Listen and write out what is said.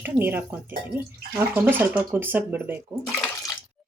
ನೀರು ಹಾಕ್ಕೊತಿದ್ದೀವಿ. ಹಾಕ್ಕೊಂಡು ಸ್ವಲ್ಪ ಕುದ್ಸೋಕೆ ಬಿಡಬೇಕು.